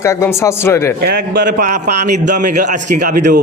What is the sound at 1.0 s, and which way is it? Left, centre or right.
Speech, right.